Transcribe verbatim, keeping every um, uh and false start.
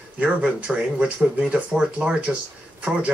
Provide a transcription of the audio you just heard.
Urban train, which would be the fourth largest project.